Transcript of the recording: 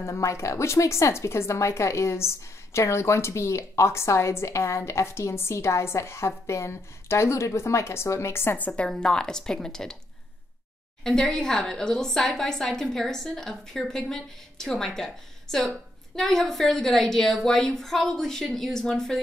The mica, which makes sense because the mica is generally going to be oxides and FD&C dyes that have been diluted with a mica, so it makes sense that they're not as pigmented. And there you have it, a little side-by-side comparison of pure pigment to a mica. So now you have a fairly good idea of why you probably shouldn't use one for the